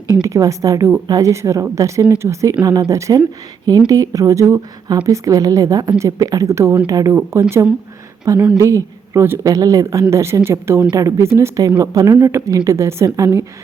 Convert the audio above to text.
ఇంటికి వస్తాడు. రాజేశ్వరరావు దర్శన్ని చూసి, నాన్న దర్శన్, ఏంటి రోజు ఆఫీస్కి వెళ్ళలేదా అని చెప్పి అడుగుతూ ఉంటాడు. కొంచెం పనుండి రోజు వెళ్ళలేదు అని దర్శన్ చెప్తూ ఉంటాడు. బిజినెస్ టైంలో పనుండటం ఏంటి దర్శన్ అని.